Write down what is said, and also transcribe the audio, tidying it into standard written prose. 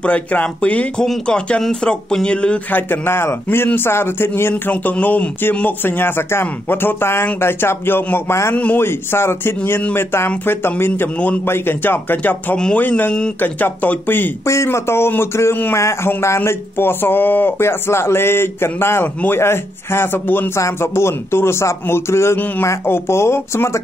ព្រែកក្រាម2 ឃុំកោះចិន ស្រុកពញាលឺ ខេត្តកណ្ដាល មានសារធាតុញៀនក្នុងទឹកនោមជាមុខសញ្ញាសកម្ម។ វត្ថុតាងដែលចាប់យកមកបាន 1 សារធាតុញៀនមេតាំហ្វេតាមីនចំនួន3កញ្ចប់ កញ្ចប់ធំ1 និងកញ្ចប់តូច2 2 ម៉ូតូមួយគ្រឿងម៉ាក Honda Nick ពណ៌ស ពាក់ស្លាកលេខកណ្ដាល 1S 5434 ទូរស័ព្ទមួយគ្រឿងម៉ាក Oppo។ សមត្ថ